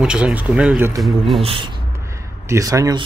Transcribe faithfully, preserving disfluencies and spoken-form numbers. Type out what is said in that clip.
Muchos años con él, yo tengo unos diez años.